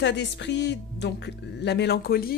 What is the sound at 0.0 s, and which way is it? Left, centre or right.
Speech, left.